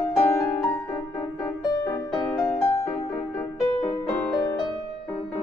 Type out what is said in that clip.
(no speech)